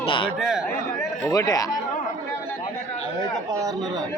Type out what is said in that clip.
ఒకటే. అవైతే 16.5.